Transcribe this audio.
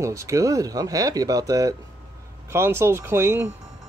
Looks good. I'm happy about that. Console's clean.